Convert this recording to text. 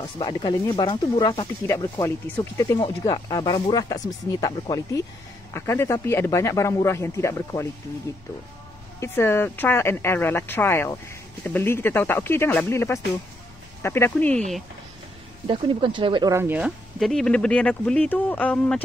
Sebab ada kalanya barang tu murah tapi tidak berkualiti. So kita tengok juga, barang murah tak semestinya tak berkualiti. Akan tetapi ada banyak barang murah yang tidak berkualiti gitu. It's a trial and error lah, trial. Kita beli, kita tahu tak okey, janganlah beli lepas tu. Tapi daku ni bukan cerewet orangnya. Jadi benda-benda yang aku beli tu macam